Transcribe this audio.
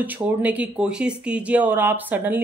छोड़ने की कोशिश कीजिए और आप सडनली।